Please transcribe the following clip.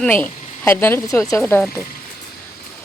ഹരിതന്റെ അടുത്ത് ചോദിച്ചോക്കട്ടെ എന്നിട്ട്.